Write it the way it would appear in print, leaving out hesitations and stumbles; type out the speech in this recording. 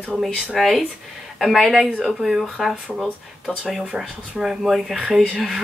Romee Strijd. En mij lijkt het ook wel heel erg gaaf, bijvoorbeeld, dat is wel heel ver gezocht voor mij, Monica Geuze.